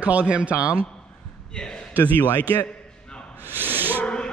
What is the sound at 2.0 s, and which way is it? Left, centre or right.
Speech, left.